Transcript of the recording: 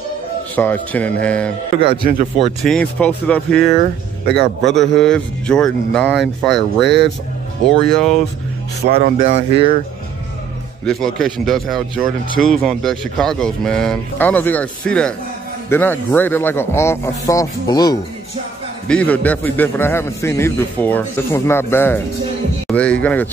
Size 10 in hand. We got Ginger 14s posted up here. They got Brotherhoods, Jordan 9 Fire Reds, Oreos. Slide on down here. This location does have Jordan 2s on deck, Chicago's, man. I don't know if you guys see that. They're not gray, they're like a soft blue. These are definitely different. I haven't seen these before. This one's not bad. They're gonna go.